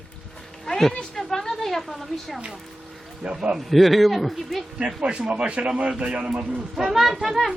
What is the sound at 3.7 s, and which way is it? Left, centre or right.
Speech, centre.